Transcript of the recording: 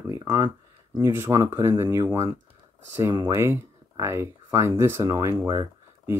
On, and you just want to put in the new one same way. I find this annoying where these